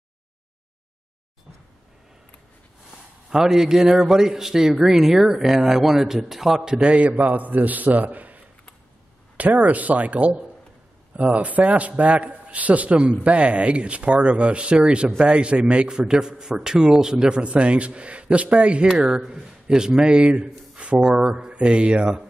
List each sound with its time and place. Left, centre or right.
3.3 s speech: centre; by 8.4 s right
9.4 s a man's voice: right